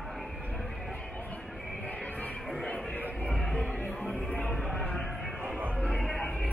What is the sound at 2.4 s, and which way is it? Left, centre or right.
Music, centre.